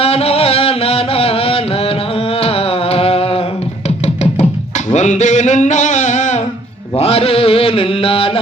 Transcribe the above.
வந்தேனுன்னா வாரேனுன்னா.